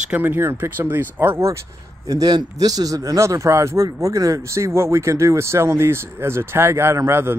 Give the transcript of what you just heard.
Come in here and pick some of these artworks. And then this is another prize. We're going to see what we can do with selling these as a tag item rather than